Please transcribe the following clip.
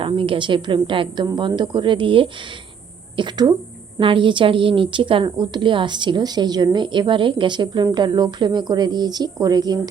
আমি গ্যাসের ফ্লেমটা একদম বন্ধ করে দিয়ে একটু নাড়িয়ে চাড়িয়ে নিচ্ছি, কারণ উতলে আসছিল সেই জন্য। এবারে গ্যাসের ফ্লেমটা লো ফ্লেমে করে দিয়েছি, করে কিন্তু।